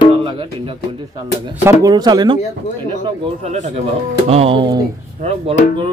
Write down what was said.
চাল লাগে, তিনিটা কোৱালিটিৰ চাল লাগে। চব গৰুৰ চালে ন? এনে চব গৰু চালে থাকে বাৰু। অঁ। ধৰক বলদ গৰু।